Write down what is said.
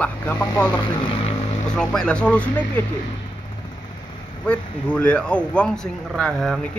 Lah gampang pol tersinggung. Terus lopek lah solusine piye, Dik? Kowe golek wong sing rahang iki.